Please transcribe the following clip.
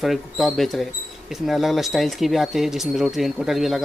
Cooktop बेच रहे हैं। इसमें अलग अलग स्टाइल्स की भी आते हैं, जिसमें रोटरी इनकोडर भी लगा।